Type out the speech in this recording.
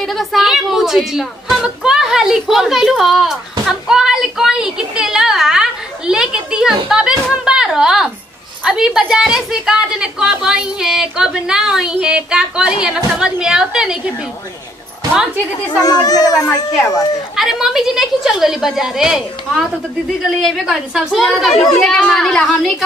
ए पूछी जी, हम कहली फोन कैलू ह? हम कहली कहीं कि तेलवा लेके दी हम तबे न हम बारम। अभी बाजारे से का जाने कब आई है कब ना आई है, का करी है ना समझ में आवते नहीं के बिल्कुल। कौन चीज दीदी समझ में रवा नहीं आवत? अरे मम्मी जी नहीं चल गली बाजारे। हां तो दीदी के लिए अइबे कर, सबसे ज्यादा दीदी के मानिला हमनी।